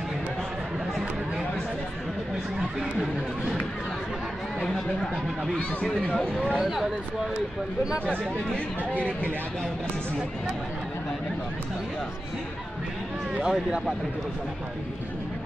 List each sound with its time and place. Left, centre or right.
2.8 s speech: centre
4.6 s speech: centre
6.6 s speech: centre
13.4 s speech: centre